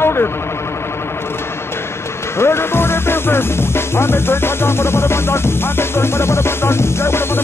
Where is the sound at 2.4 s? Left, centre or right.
Left.